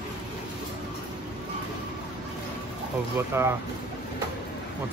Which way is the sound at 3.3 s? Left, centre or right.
Centre.